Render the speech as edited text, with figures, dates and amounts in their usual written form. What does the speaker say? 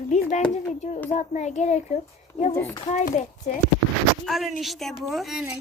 Biz bence videoyu uzatmaya gerek yok. Yavuz kaybetti. Alın işte bu. Aynen.